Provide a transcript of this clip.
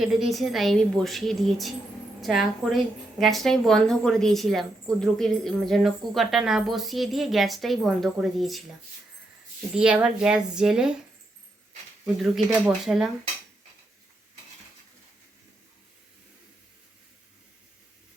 কেটে দিয়েছে, তাই আমি বসিয়ে দিয়েছি চা করে। গ্যাসটা আমি বন্ধ করে দিয়েছিলাম কুদরুকির জন্য, কুকারটা না বসিয়ে দিয়ে গ্যাসটাই বন্ধ করে দিয়েছিলাম। দিয়ে আবার গ্যাস জেলে কুদরুকিটা বসালাম।